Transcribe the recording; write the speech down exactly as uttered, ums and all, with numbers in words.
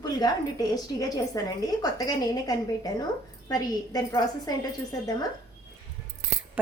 సింపుల్గా అండ్ టేస్టీగా చేశానండి. కొత్తగా నేనే కనిపెట్టాను. మరి దాని ప్రాసెస్ ఏంటో చూసేద్దామా?